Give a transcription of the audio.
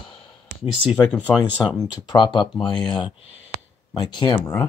Let me see if I can find something to prop up my camera.